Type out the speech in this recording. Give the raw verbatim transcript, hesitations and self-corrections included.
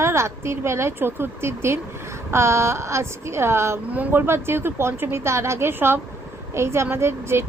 রাত্রির বেলায় চতুর্থীর দিন, আজকে মঙ্গলবার যেহেতু পঞ্চমী, তার আগে সব এই যে আমাদের যে।